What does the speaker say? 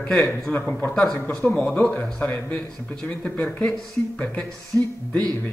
Perché bisogna comportarsi in questo modo sarebbe semplicemente perché sì, perché si deve.